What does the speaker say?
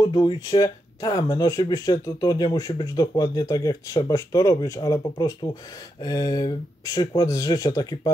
Budujcie tamy. No oczywiście to nie musi być dokładnie tak, jak trzeba to robić, ale po prostu przykład z życia, taki.